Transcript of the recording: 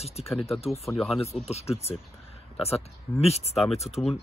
Ich die Kandidatur von Johannes unterstütze. Das hat nichts damit zu tun,